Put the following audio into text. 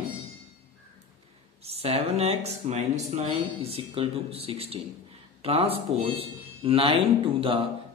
7x minus 9 is equal to 16. Transpose 9 to the